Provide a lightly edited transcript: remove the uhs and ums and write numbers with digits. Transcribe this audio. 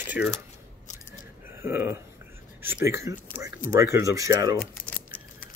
Here, Speakers, Breakers of Shadow.